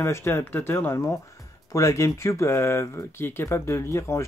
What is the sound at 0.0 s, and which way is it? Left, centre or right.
Speech, left.